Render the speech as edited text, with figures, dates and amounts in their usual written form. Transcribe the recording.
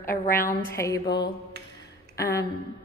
A round table.